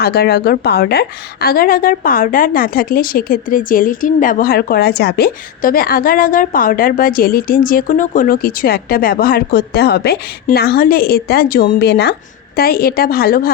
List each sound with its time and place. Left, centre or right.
0.0 s a woman's voice: left